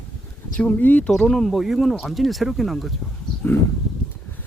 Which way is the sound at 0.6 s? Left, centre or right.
Left.